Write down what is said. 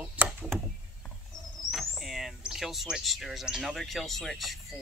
And the kill switch, there is another kill switch.